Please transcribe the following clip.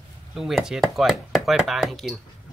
ลุงเวทสิเฮ็ดก้อย ก้อยปลาให้กิน